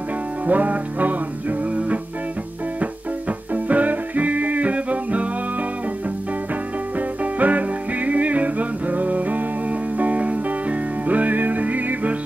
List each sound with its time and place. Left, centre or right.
0.5 s music: right
3.5 s music: right
7.3 s music: right